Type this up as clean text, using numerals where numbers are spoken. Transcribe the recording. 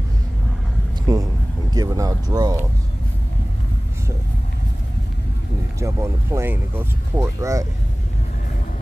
And giving out draws. You need to jump on the plane and go support, right?